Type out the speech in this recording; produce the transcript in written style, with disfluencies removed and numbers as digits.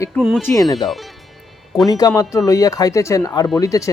একটু লুচি এনে দাও। কণিকা মাত্র লইয়া খাইতেছেন আর বলিতেছেন।